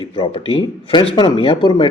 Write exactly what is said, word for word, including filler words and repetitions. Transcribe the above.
ఈ property friends, మన మియాపూర్.